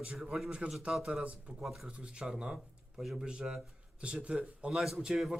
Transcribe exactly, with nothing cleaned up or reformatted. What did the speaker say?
Czy chodzi na przykład, że ta teraz pokładka, która jest czarna, powiedziałbyś, że w sensie ty, ona jest u ciebie w